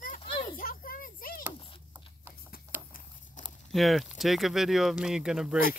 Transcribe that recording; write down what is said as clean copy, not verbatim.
How come it sinks? Here, take a video of me gonna break.